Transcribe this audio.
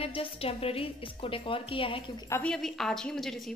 मैंने just temporary इसको decor किया है क्योंकि अभी अभी आज ही मुझे रिसीव।